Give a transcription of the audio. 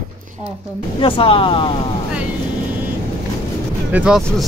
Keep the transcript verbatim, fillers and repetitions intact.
Awesome. Yes! Hey. Dit was.